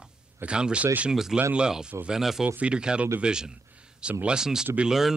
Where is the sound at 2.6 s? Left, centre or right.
Right.